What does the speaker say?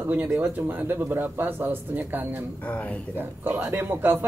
Lagunya Dewa cuma ada beberapa, salah satunya Kangen. Ah, tidak. Kalau ada yang mau cover.